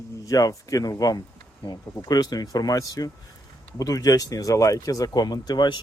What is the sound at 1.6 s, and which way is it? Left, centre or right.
Speech, left.